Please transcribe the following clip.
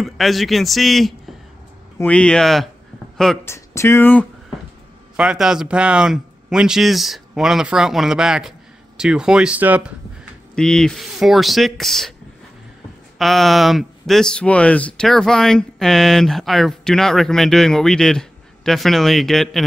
As you can see, we hooked two 5,000 pound winches, one on the front, one on the back, to hoist up the 4.6. This was terrifying, and I do not recommend doing what we did. Definitely get an